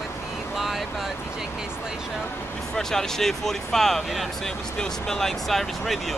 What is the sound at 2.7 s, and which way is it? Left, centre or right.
Speech, centre.